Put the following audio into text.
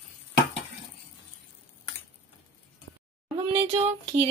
अब हमने जो खीरे